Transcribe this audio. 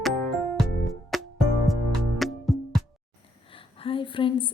Hi friends,